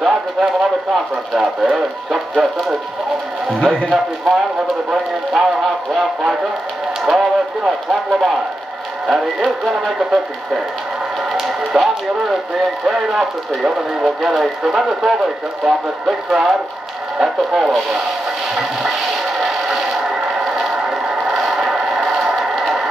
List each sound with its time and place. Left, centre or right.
0.0 s a sound: centre
1.3 s speech: centre
3.5 s speech: centre
3.9 s speech: centre
18.5 s a sound: centre
19.4 s scrape: centre